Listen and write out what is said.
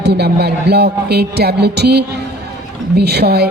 2 নম্বর block AWT বিষয়।